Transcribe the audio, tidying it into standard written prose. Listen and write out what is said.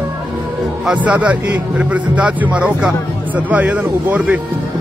A sada i reprezentaciju Maroka sa 2-1 u borbi.